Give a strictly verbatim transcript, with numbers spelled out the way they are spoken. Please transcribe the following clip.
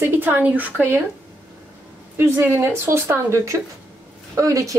Bir tane yufkayı üzerine sostan döküp öyle.